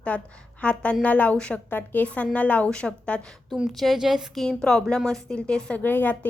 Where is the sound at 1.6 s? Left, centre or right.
Left.